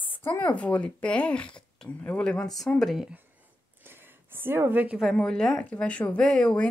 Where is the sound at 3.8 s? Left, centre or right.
Right.